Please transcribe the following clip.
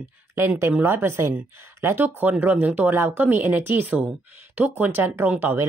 เล่นเต็ม 100% และทุกคนรวมถึงตัวเราก็มี energy สูง ทุกคนจะตรงต่อเวลา